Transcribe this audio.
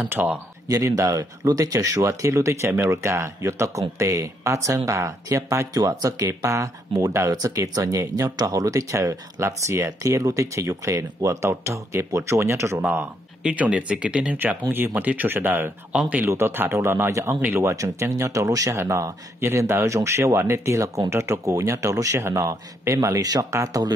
Thọ gia đình đời lưu tế chờ sủa thiết lưu tế chờ America yếu tao công tê ba chân gà thiết ba chùa cho kế ba mù đầu cho kế cho nhẹ nhau trò họ lưu tế chờ lạp xìa thiết lưu tế chờ Ukraine của tàu trâu kế bùa chua nhau cho rồi nọ. Ít trong điện dịch cái tên hành trả phong như mà thiết cho đời ông kỳ lù tao thả đâu là nó do ông kỳ lù ở trường chân nhau trâu lúc xe hả nọ gia đình đời dùng xe quả nên ti là cùng cho trâu cũ nhau trâu lúc xe hả nọ bên mà lý sọ cá tàu.